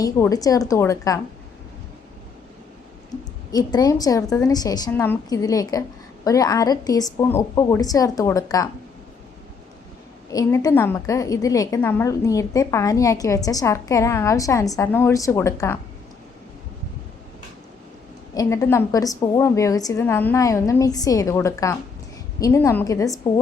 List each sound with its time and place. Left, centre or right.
0.0 s a woman's voice: centre
3.5 s a woman's voice: centre
10.3 s a woman's voice: centre
18.3 s a woman's voice: centre